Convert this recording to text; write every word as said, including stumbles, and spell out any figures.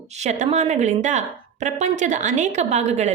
ಶತಮಾನಗಳಿಂದ ಪ್ರಪಂಚದ ಅನೇಕ ಭಾಗಗಳಲ್ಲಿ.